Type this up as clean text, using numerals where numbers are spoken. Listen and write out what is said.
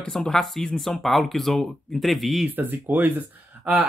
A questão do racismo em São Paulo, que usou entrevistas e coisas.